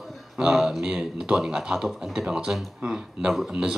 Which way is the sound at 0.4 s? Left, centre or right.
Centre.